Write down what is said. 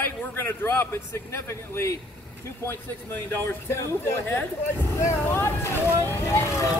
We're going to drop it significantly. $2.6 million. Two, go ahead.